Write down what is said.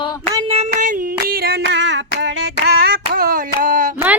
મન મંદિરના પડદા ખોલો. મન.